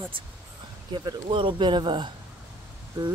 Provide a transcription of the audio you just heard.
Let's give it a little bit of a boost.